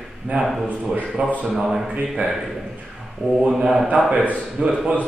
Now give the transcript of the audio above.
neatbilstoši profesionāliem kritērijiem. Un tāpēc ļoti pozitīvi.